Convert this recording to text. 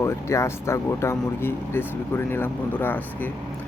একটি আস্তা গোটা মুরগি রেসিপি করে নিলাম বন্ধুরা আজকে।